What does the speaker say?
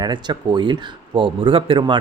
நினச்ச கோயில். இப்போது முருகப்பெருமான்.